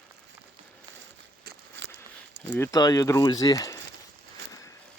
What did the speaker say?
Вітаю, друзі!